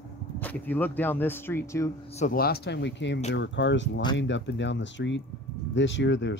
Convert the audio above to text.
If you look down this street too, so the last time we came, there were cars lined up and down the street. This year, there's